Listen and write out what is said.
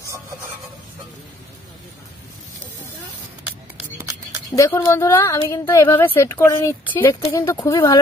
দেখুন বন্ধুরা, আমি কিন্তু এভাবে সেট করে নিচ্ছি, দেখতে কিন্তু খুবই ভালো।